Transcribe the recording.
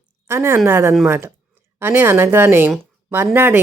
అని అన్నాడనమాట. అని అనగానే మర్నాడు.